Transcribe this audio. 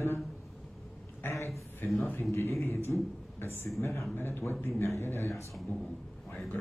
أنا قاعد في ال nothing area دي، بس دماغي عماله تودي ان عيالي هيحصل لهم وهيجرى.